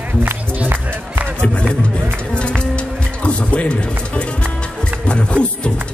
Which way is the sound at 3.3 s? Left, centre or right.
Left.